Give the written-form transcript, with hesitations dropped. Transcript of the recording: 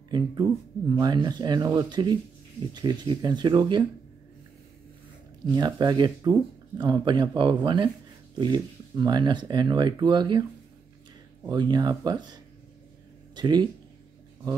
Into minus n over 3, ये 3 3 cancel हो गया। यहाँ पे आ गया 2, हमारे पास यहाँ पावर 1 है तो ये minus N by 2 आ गया, और यहाँ पर 3। और।